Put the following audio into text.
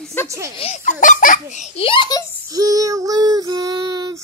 Your chair. So stupid. Yes! He loses.